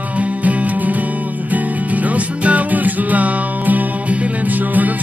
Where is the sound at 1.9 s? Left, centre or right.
Right.